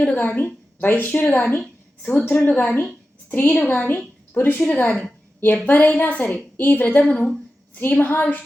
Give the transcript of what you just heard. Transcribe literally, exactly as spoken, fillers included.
గాని, వైశ్యులు గాని, శూద్రులు గాని, స్త్రీలు గాని, పురుషులు గాని ఎవ్వరైనా సరే ఈ వ్రతమును శ్రీ మహావిష్ణు.